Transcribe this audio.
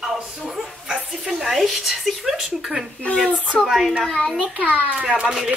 Aussuchen, was sie vielleicht sich wünschen könnten jetzt zu Weihnachten. Mal, lecker. Ja, Mami redet.